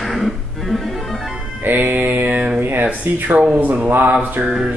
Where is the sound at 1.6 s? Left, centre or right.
Right.